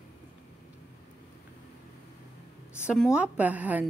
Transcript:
Semua bahan